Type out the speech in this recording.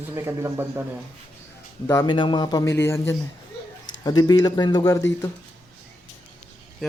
Sa may kabilang banda na yan. Ang dami ng mga pamilihan dyan eh. Na-develop na yung lugar dito.